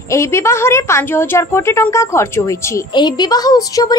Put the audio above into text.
ଏହି ବିବାହରେ 5000 କୋଟି ଟଙ୍କା ଖର୍ଚ୍ଚ ହୋଇଛି। ଏହି ବିବାହ ଉତ୍ସବରେ।